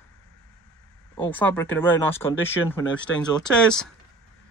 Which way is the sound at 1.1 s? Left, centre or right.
Centre.